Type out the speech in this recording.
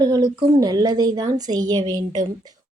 அவர்களுக்கும் நல்லதை தான் செய்ய வேண்டும்.